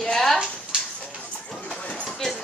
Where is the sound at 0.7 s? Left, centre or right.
Centre.